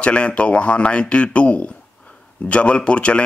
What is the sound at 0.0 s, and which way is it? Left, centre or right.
Speech, left.